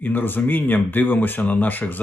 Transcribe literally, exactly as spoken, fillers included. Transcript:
І нерозумінням дивимося на наших.